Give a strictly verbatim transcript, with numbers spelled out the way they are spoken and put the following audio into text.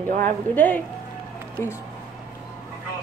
Y'all have a good day. Peace.